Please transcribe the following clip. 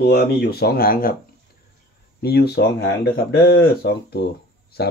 ตัวมีอยู่สองหางครับ มีอยู่สองหางเด้อครับเด้อ สองตัว